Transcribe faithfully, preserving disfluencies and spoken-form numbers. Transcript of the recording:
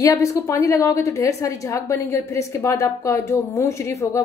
ये आप इसको पानी लगाओगे तो ढेर सारी झाग बनेगी और फिर इसके बाद आपका जो मुंह शरीफ होगा।